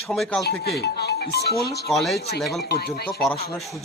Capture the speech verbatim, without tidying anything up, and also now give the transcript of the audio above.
সময়কাল থেকে school college level পর্যন্ত পড়াশোনার সুযোগ।